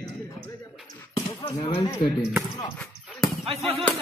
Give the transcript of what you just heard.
Level 13.